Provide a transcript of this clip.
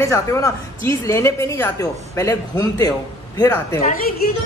जाते हो ना, चीज लेने पे नहीं जाते हो, पहले घूमते हो फिर आते हो।